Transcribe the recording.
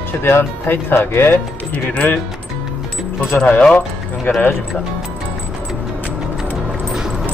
최대한 타이트하게 길이를 조절하여 연결하여 줍니다.